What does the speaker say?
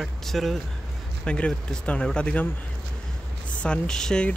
Structure ഭയങ്കര വ്യത്യസ്തമാണ്. ഇവിടെ അധികം സൺഷെയ്ഡ്.